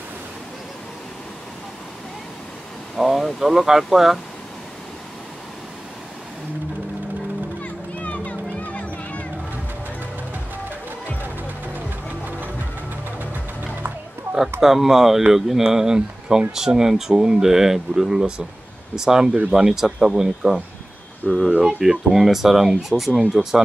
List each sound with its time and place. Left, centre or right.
3.0 s speech: centre
7.6 s music: left
14.6 s speech: centre